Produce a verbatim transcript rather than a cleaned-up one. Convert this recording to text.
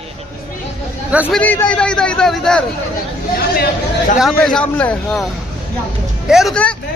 रश्मि दी इधर इधर इधर इधर इधर यहाँ पे सामने। हाँ ए रुक रे।